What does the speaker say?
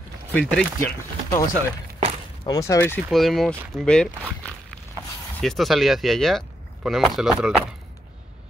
Filtration. Vamos a ver. Vamos a ver si podemos ver. Si esto salía hacia allá, ponemos el otro lado.